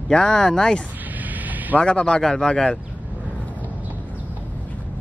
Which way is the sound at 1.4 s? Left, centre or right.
Right.